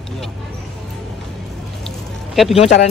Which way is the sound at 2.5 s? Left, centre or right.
Centre.